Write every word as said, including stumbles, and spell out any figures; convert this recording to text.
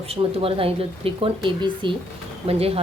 ऑप्शनमध्ये तुम्हाला सांगितलं, त्रिकोण A B C म्हणजे हा.